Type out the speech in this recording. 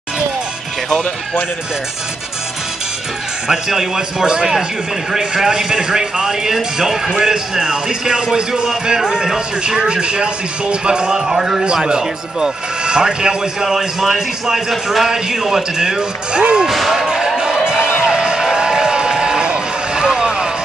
Okay, hold it and point it there. I tell you what, sports fans, you have been a great crowd. You've been a great audience. Don't quit us now. These Cowboys do a lot better with the helps of your cheers, your shouts. These bulls buck a lot harder as well. Here's the bull. Our cowboy's got it on his mind. As he slides up to ride, you know what to do. Woo!